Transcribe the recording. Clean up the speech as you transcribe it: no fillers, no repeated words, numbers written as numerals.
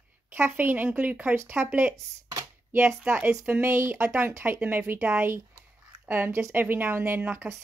Caffeine and glucose tablets. Yes, that is for me. I don't take them every day. Just every now and then, like I